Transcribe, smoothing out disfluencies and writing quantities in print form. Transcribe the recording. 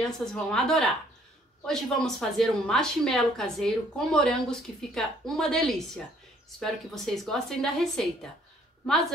Crianças vão adorar. Hoje vamos fazer um marshmallow caseiro com morangos que fica uma delícia. Espero que vocês gostem da receita. Mas